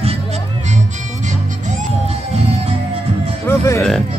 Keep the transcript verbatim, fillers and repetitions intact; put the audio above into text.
Profe.